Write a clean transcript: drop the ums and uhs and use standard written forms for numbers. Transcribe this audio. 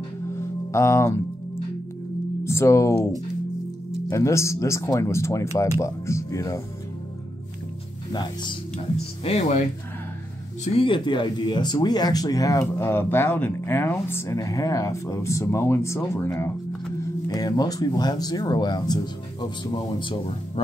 So, and this coin was 25 bucks, you know. Nice, nice. Anyway, so you get the idea. So we actually have about an ounce and a half of Samoan silver now. And most people have 0 ounces of Samoan silver.